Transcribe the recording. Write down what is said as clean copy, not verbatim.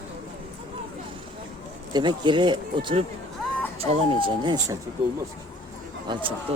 Demek yere oturup çalamayacaksın, he sen? Alçakta olmaz. Alçakta.